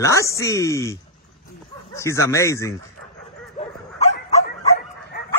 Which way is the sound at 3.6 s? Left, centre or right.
Left.